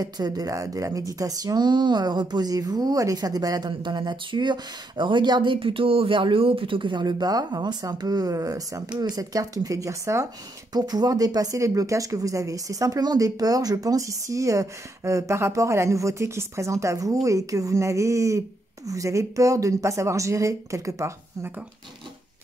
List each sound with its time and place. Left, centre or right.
0.0 s speech: right
6.9 s speech: right
10.7 s speech: right